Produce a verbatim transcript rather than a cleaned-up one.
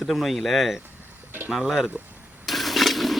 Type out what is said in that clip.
வைங்களேன், நல்லா இருக்கும்.